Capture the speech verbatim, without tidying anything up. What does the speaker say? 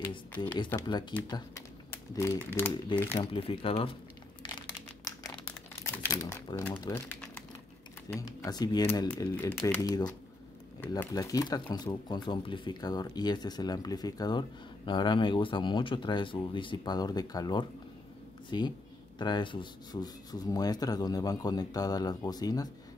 Este, esta plaquita de, de, de este amplificador. A ver si lo podemos ver, ¿sí? Así viene el, el, el pedido, la plaquita con su, con su amplificador, y este es el amplificador. La verdad me gusta mucho, trae su disipador de calor, ¿sí? Trae sus, sus, sus muestras donde van conectadas las bocinas.